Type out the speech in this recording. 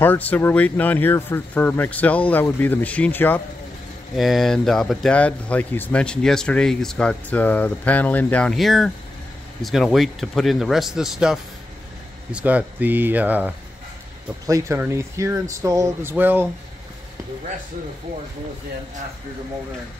Parts that we're waiting on here for Maxell, that would be the machine shop. And but Dad, like he's mentioned yesterday, he's got the panel in down here. He's going to wait to put in the rest of the stuff. He's got the plate underneath here installed as well. The rest of the floor goes in after the motor.